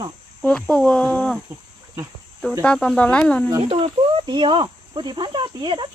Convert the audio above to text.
Của tụi tao toàn tao lấy lần này. Tôi bố tí ờ, bố tí phán ra tí.